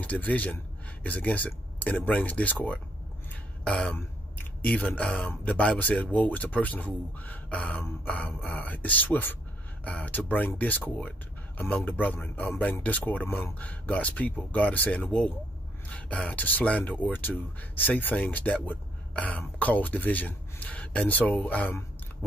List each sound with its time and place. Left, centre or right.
0.0 s speech: left